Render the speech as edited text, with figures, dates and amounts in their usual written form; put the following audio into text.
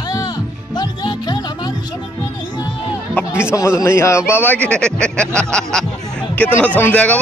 पर यह खेल हमारी समझ में नहीं आया। अब भी समझ नहीं आया बाबा के। कितना समझेगा।